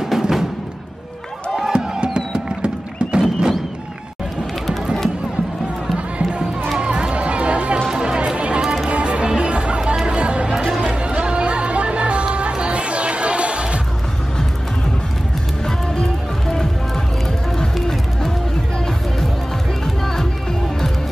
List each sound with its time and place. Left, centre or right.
0.0 s music: centre
1.6 s music: centre
6.8 s music: right
15.6 s music: centre
19.8 s music: centre